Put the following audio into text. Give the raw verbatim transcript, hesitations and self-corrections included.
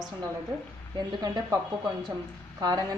అవసరం రాలేదు, ఎందుకంటే పప్పు కొంచెం కారంగా.